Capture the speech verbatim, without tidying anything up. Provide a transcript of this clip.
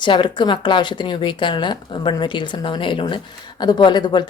അവർക്ക് മക്കളാവശ്യത്തിന് ഉപയോഗിക്കാനുള്ള bun materials ഉണ്ടാവും, നൈലോണ്. അതുപോലെ ഇതുപോലെ.